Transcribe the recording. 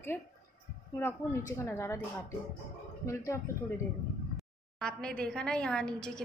के और आपको नीचे का नज़ारा दिखाती हूँ। मिलते हैं आपसे थोड़ी देर में। आपने देखा ना यहाँ नीचे।